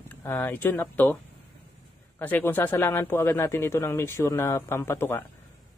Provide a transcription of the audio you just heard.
I-tune up to. Kasi kung sasalangan po agad natin ito ng mixture na pampatuka,